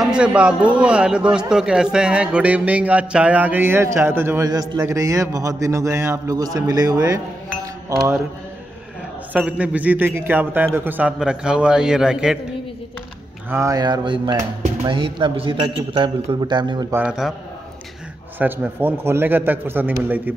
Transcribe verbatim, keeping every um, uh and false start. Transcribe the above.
से बाबू। हेलो दोस्तों, कैसे हैं? Good evening. आज चाय आ गई है, चाय तो ज़बरदस्त लग रही है। बहुत दिन हो गए हैं आप लोगों से मिले हुए और सब इतने बिजी थे कि क्या बताएं। देखो साथ में रखा हुआ है ये रैकेट। हाँ यार वही मैं मैं ही इतना बिजी था कि बताएं बिल्कुल भी टाइम नहीं मिल पा रहा था। सच में फ़ोन खोलने का तक फुर्सत नहीं मिल रही थी।